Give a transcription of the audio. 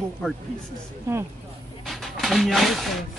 Art pieces. And yellow.